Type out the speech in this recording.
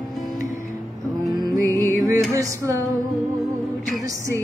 Only rivers flow to the sea.